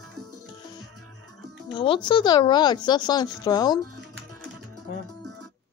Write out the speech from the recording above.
What's in that rock? Is that Sonic's throne? Huh?